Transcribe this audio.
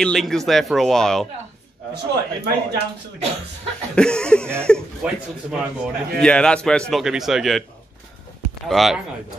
It lingers there for a while. It's all right, it made it down to the guts. Yeah, wait till tomorrow morning. Yeah, that's where it's not going to be so good. Right.